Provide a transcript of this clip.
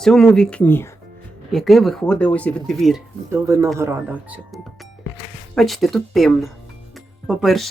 Цьому вікні, яке виходить ось в двір до винограда цього. Бачите, тут темно. По-перше,